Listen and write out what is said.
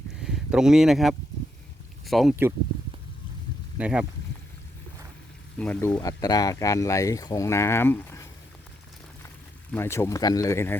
ตรงนี้นะครับ สองจุด นะครับ มาดูอัตราการไหลของน้ำ มาชมกันเลยนะ